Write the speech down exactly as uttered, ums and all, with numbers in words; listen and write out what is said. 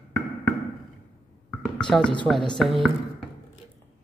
敲击出来的声音。